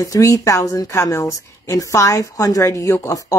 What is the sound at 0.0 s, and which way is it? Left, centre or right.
A woman's voice, left.